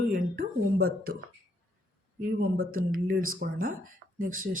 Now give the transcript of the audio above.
8, 9. ಈ 9 ಇಲ್ಲಿ ಇಳಿಸ್ಕೊಳ್ಳೋಣ. ನೆಕ್ಸ್ಟ್.